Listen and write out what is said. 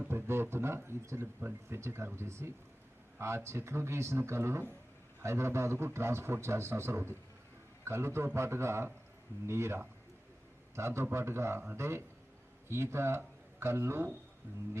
పెద్ద ఎత్తున ఈత చెట్లు పెంచే కార్యక్రమం చేసి ఆ చెట్లు గీసిన కళ్ళును హైదరాబాద్కు ట్రాన్స్పోర్ట్ చేయాల్సిన అవసరం ఉంది. కళ్ళుతో పాటుగా నీర, దాంతోపాటుగా అంటే ఈత కళ్ళు.